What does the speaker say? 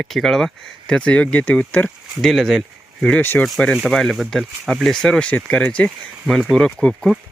नक्की कळवा, त्याचं योग्य ते उत्तर दिलं जाईल. व्हिडिओ शेवटपर्यंत पाहिल्याबद्दल आपले सर्व शेतकऱ्याचे मनपूर्वक खूप खूप.